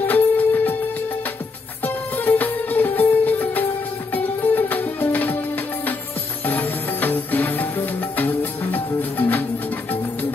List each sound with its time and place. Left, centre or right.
0.0 s music: left
1.8 s music: left
6.4 s music: left